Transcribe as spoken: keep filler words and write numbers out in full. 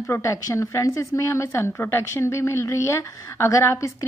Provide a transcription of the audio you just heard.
Protection. Friends, इसमें हमें sun protection भी मिल रही है। अगर आप इस